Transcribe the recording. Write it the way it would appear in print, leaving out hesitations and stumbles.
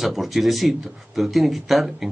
Por Chilecito, pero tiene que estar en